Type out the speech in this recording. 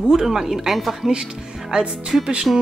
Hut und man ihn einfach nicht als typischen